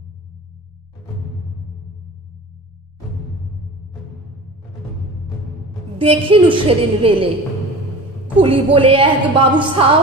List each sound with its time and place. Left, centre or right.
5.9 s a woman's voice: centre
8.4 s a woman's voice: centre